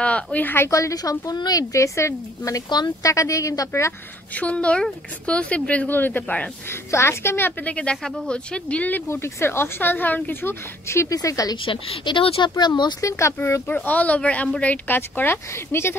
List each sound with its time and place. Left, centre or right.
0.0 s speech: centre
0.7 s a woman's voice: left
1.6 s speech: left
4.3 s speech: centre
6.7 s speech: left
7.7 s speech: centre
9.1 s speech: left
11.1 s a woman's voice: left
12.0 s speech: left
13.2 s speech: left
13.7 s speech: left
15.0 s speech: left